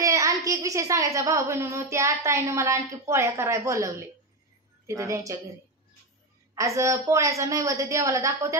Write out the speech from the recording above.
ते आणखी एक विषय सांगायचा भाऊ बहिणीनो, त्या ताईनं मला आणखी पोळ्या करायला बोलावले तिथे त्यांच्या घरी. आज पोळ्याचा नैवेद्य देवाला दाखवते.